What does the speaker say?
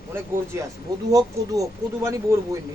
অনেক গর্জিয়াস। বধু হোক কদু হোক, কদু মানে বোর বই।